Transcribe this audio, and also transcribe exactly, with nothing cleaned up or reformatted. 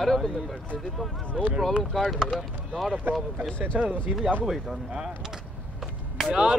रहे हो तो मैं दे देता हूँ, no problem, card मेरा, not a problem. इससे अच्छा नसीर भाई आपको भेजता हूँ। यार।